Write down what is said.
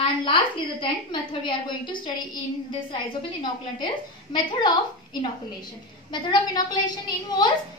And lastly, the 10th method we are going to study in this rhizobial inoculant is method of inoculation. Method of inoculation involves